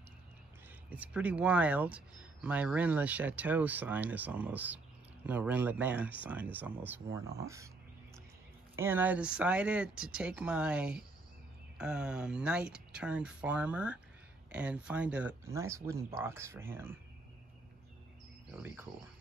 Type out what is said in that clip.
It's pretty wild. My Rennes-le-Chateau sign is almost, no, Rennes-les-Bains sign is almost worn off. And I decided to take my knight turned farmer and find a nice wooden box for him. It'll be cool.